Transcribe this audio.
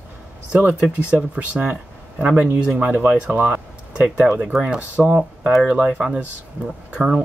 Still at 57%, and I've been using my device a lot. Take that with a grain of salt. Battery life on this kernel.